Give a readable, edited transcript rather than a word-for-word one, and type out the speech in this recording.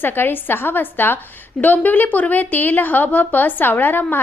सकाळी 6 वाजता डोंबिवली पूर्वेतील हभप सावळाराम.